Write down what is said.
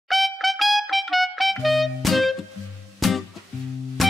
(no speech)